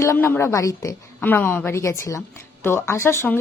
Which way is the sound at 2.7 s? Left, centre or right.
Left.